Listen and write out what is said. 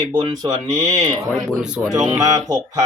บุญส่วนนี้ ขอให้บุญส่วนนี้ จงมาผกผั